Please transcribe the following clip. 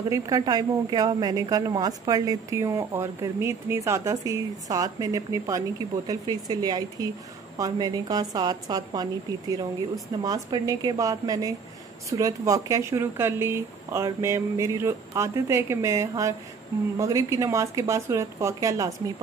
मगरिब का टाइम हो गया, मैंने कहा नमाज़ पढ़ लेती हूँ। और गर्मी इतनी ज़्यादा सी, साथ मैंने अपनी पानी की बोतल फ्रिज से ले आई थी और मैंने कहा साथ साथ पानी पीती रहूँगी। उस नमाज़ पढ़ने के बाद मैंने सूरत वाक़िया शुरू कर ली और मेरी आदत है कि मैं हर मगरिब की नमाज़ के बाद सूरत वाक़िया लाज़मी।